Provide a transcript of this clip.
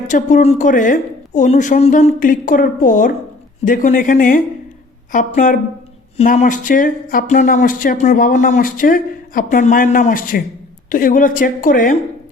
Captcha পূরণ করে অনুসন্ধান ক্লিক করার পর দেখুন এখানে আপনার নাম আসছে, আপনার নাম আসছে, আপনার বাবার নাম আসছে, আপনার মায়ের নাম আসছে। তো এগুলো চেক করে।